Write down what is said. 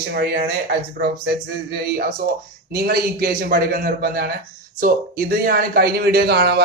വഴിയാണ് algebra of sets. So നിങ്ങൾ ഈ ഇക്വേഷൻ പഠിക്കാൻ നിർബന്ധമാണ്. സോ ഇത് ഞാൻ കഴിഞ്ഞ വീഡിയോ കാണാൻ.